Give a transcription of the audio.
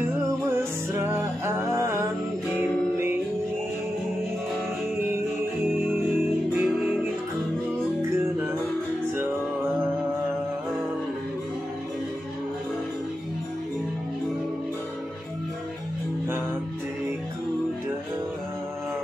Kemesraan ini ingin ku kenang selalu. Hatiku.